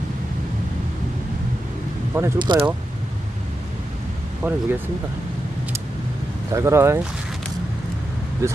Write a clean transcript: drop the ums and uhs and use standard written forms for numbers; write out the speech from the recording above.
꺼내줄까요? 꺼내주겠습니다. 잘 가라.